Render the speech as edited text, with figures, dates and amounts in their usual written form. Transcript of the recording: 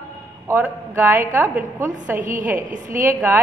और गाय का बिल्कुल सही है, इसलिए गाय।